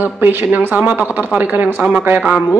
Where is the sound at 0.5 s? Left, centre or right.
Right.